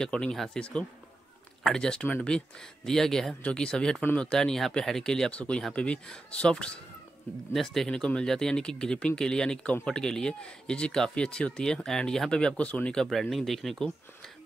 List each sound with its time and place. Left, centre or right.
0.0 s speech: centre
5.3 s speech: centre
7.5 s speech: centre; by 12.9 s left
12.9 s speech: centre